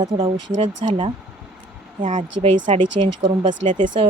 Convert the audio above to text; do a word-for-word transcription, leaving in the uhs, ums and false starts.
थोडा उशीरच झाला. या आजीबाई साडी चेंज करून बसल्या ते. स.